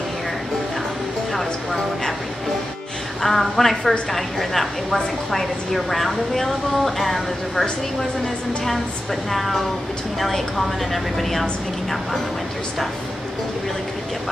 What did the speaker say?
Here and how it's grown, everything. When I first got here, that it wasn't quite as year-round available and the diversity wasn't as intense, but now between Eliot Coleman and everybody else picking up on the winter stuff, you really could get by.